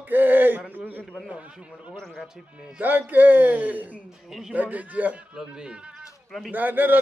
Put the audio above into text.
Okay. Mara ndi ndi vhanna vha mushumo, ndi khou vhona nga tape measure. Danke. Danke dzhia. Plumbing. Plumbing. Na nṋe.